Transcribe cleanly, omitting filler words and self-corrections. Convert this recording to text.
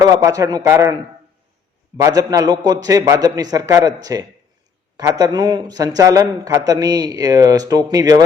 પાછળનું કારણ ભાજપના લોકો જ છે, ભાજપની સરકાર જ છે. ખાતરનું સંચાલન, ખાતરની સ્ટોકની વ્યવસ્થા.